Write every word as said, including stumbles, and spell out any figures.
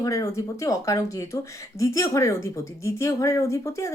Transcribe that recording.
ঘরের অধিপতি অকারক যেহেতু দ্বিতীয় ঘরের অধিপতি, দ্বিতীয় ঘরের অধিপতি। আর।